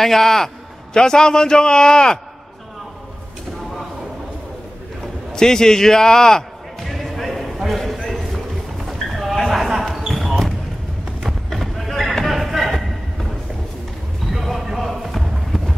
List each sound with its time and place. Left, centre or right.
0.0 s a man's voice: centre
5.3 s a man's voice: centre
6.8 s basketball bounce: centre
7.6 s a sound: centre
9.5 s basketball bounce: centre
11.1 s run: centre
12.2 s a sound: centre
14.3 s basketball bounce: centre